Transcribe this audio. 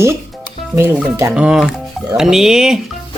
ไม่รู้เหมือนกัน อ๋อ อันนี้